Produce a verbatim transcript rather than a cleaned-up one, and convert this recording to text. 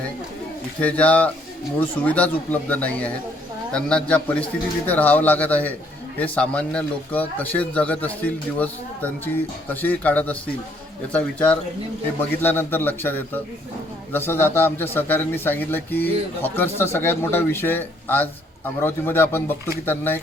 इथे ज्या मूळ सुविधाच उपलब्ध नाही आहेत, त्यांना ज्या परिस्थितीत इथे राहावं लागत आहे, हे सामान्य लोक कसे जगत असतील, दिवस त्यांची कसे काढत असतील, याचा विचार हे बघितल्यानंतर लक्षात येतं. जसंच आता आमच्या सहकाऱ्यांनी सांगितलं की हॉकर्सचा सगळ्यात मोठा विषय आज अमरावतीमध्ये आपण बघतो की त्यांना एक.